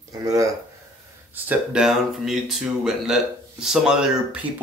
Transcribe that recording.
I'm gonna step down from YouTube and let some other people.